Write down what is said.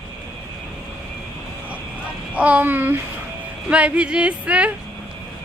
My business.